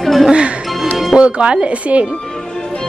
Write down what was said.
Well, the guy let us in.